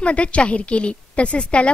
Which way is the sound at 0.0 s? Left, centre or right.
Left.